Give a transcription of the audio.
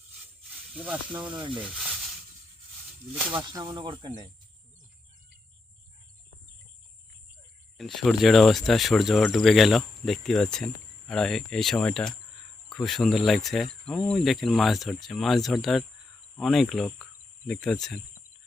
ഇത് ഭക്ഷണം വേണ്ടേ? ഇതിലേക്ക് ഭക്ഷണം കൊണ്ട് കൊടുക്കണ്ടേ? সূর্যের অবস্থা, সূর্য ডুবে গেল, দেখতে পাচ্ছেন। আর এই সময়টা খুব সুন্দর লাগছে। ওই দেখেন মাছ ধরছে, মাছ ধরার অনেক লোক দেখতে পাচ্ছেন।